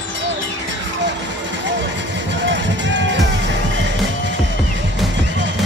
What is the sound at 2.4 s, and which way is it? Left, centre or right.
Music, right.